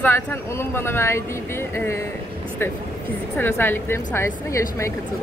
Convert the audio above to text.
Zaten onun bana verdiği bir işte fiziksel özelliklerim sayesinde yarışmaya katıldım.